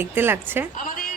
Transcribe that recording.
দেখতে লাগছে।